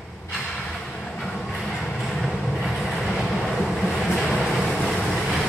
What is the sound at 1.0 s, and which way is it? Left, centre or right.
Train, centre.